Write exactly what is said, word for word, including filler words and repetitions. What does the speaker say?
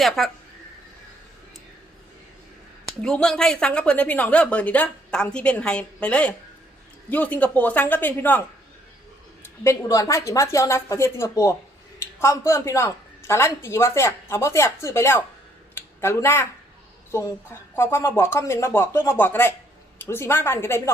ซ่บครับ อยู่เมืองไทยสั่งกับเพิ่นได้อพี่น้องเด้อเบอร์นี้เด้อตามที่เบนให้ไปเลย อยู่สิงคโปร์สั่งก็เป็นพี่น้อง เบนอุดรพากินพาเที่ยวนะประเทศสิงคโปร์ confirm พี่น้องการันตีว่าแซ่บถ้าบ่แซ่บซื้อไปแล้ว กรุณา ส่งข้อความมาบอกคอมเมนต์มาบอกโทรมาบอกก็ได้ หรือสิมาบ้านก็ได้พี่น้อง.